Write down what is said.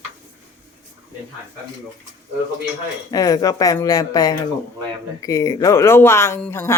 เป็นถ่านแป๊บนึงลูก เออเขามีให้ เออ ก็แปรงโรงแรมแปรงอะลูก ของโรงแรมเลย โอเค แล้ววางห่างๆ